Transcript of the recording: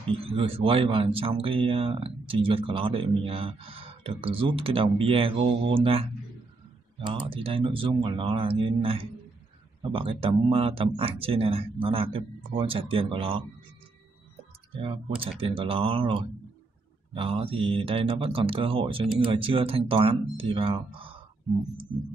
Gửi quay vào trong cái trình duyệt của nó để mình được rút cái đồng Biego Gold ra. Đó, thì đây nội dung của nó là như thế này. Nó bảo cái tấm ảnh trên này này, nó là cái phone trả tiền của nó, cái phone trả tiền của nó rồi. Đó, thì đây nó vẫn còn cơ hội cho những người chưa thanh toán thì vào.